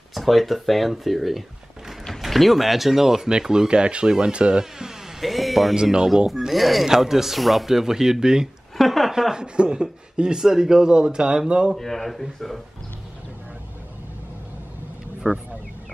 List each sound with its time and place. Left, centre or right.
0.1 s speech: centre
5.2 s a sound: centre
6.0 s speech: centre
8.7 s a sound: centre
9.3 s speech: centre
11.8 s speech: centre
15.2 s speech: centre